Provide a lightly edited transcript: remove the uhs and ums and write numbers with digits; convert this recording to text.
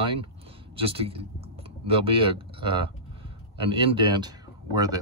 Just to, there'll be an indent where the